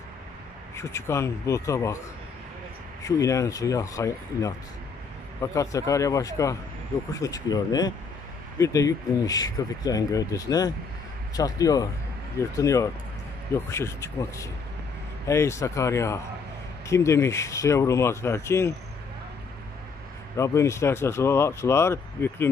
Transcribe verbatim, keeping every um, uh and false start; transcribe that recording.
Şu çıkan buluta bak, şu inen suya inat. Fakat Sakarya başka yokuş mu çıkıyor ne? Bir de yük binmiş köpükleyen gövdesine, çatlıyor, yırtınıyor yokuşu çıkmak için. Hey Sakarya, kim demiş suya vurulmaz felçin? Rabbim isterse sular, sular büklüm.